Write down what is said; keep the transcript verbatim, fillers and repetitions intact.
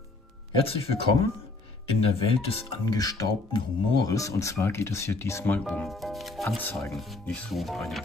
Herzlich willkommen in der Welt des angestaubten Humores. Und zwar geht es hier diesmal um Anzeigen. Nicht so eine